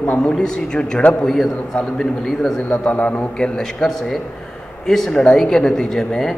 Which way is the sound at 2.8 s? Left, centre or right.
Left.